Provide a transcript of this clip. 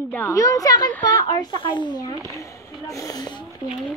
Yung sa akin pa or sa kanya. Yan.